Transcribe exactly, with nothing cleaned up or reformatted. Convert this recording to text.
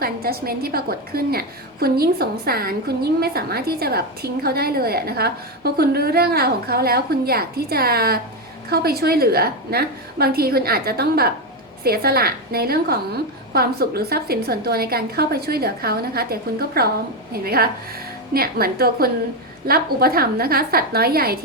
กัน judgment ที่ปรากฏขึ้นเนี่ย คุณยิ่งสงสาร คุณยิ่งไม่สามารถที่จะแบบทิ้งเขาได้เลยอะนะคะพอคุณรู้เรื่องราวของเขาแล้ว คุณอยากที่จะเข้าไปช่วยเหลือนะ บางทีคุณอาจจะต้องแบบเสียสละในเรื่องของความสุขหรือทรัพย์สินส่วนตัวในการเข้าไปช่วยเหลือเขานะคะ แต่คุณก็พร้อมเห็นไหมคะ เนี่ยเหมือนตัวคุณรับอุปถัมภ์นะคะ สัตว์น้อยใหญ่